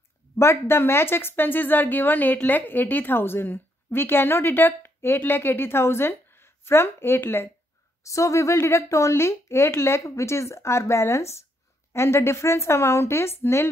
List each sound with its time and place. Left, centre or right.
0.4 s a woman's voice: left
8.0 s speech: left